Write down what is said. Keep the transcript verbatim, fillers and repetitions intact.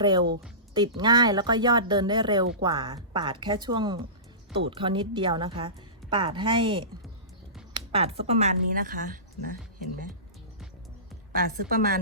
เร็ว ติดง่ายแล้วก็ยอดเดินได้เร็วกว่า ปาดแค่ช่วงตูดเขานิดเดียวนะคะ ปาดให้ ปาดสักประมาณนี้นะคะนะเห็นไหม ปาดสักประมาณ